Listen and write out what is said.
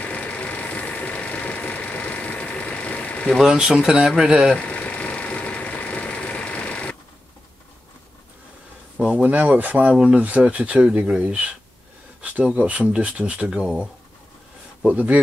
You learn something every day. Well, we're now at 532 degrees. Still got some distance to go, but the